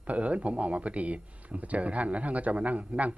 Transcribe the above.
เผอิญผมออกมาพอดีเจอท่านแล้วท่านก็จะมานั่งนั่ง